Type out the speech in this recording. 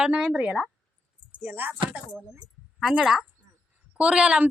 ఎలా? ఎలా పంటకు పోవాలని. అంగడా కూరగాయలు.